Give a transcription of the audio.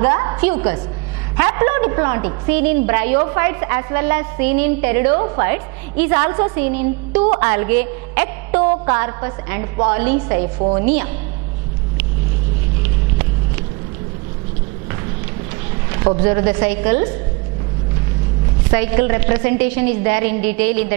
Fucus. Haplodiplontic, seen in bryophytes as well as seen in pteridophytes, is also seen in two algae, Ectocarpus and Polysiphonia. Observe the cycles. Cycle representation is there in detail in the